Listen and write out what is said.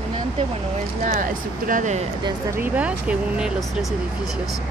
Bueno, es la estructura de hasta arriba que une los tres edificios.